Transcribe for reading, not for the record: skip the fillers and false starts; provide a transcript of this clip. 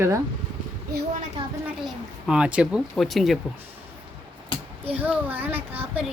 కదా. యెహోవా నా కాపరి, నాకు లేమి. చెప్పు, వచ్చింది చెప్పు. యెహోవా నా కాపరి.